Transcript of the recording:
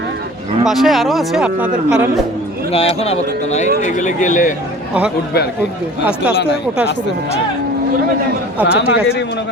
বাসায় আরও আছে আপনাদের ফার্মে? না, এখন আপাতত নাই, এগুলো গেলে উঠবে আর কি। উঠবে। আস্তে আস্তে ওঠা শুরু হচ্ছে। আচ্ছা, ঠিক আছে।